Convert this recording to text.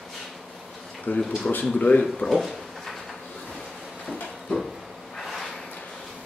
Takže poprosím, kdo je pro?